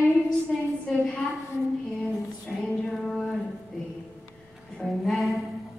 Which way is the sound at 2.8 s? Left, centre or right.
Centre.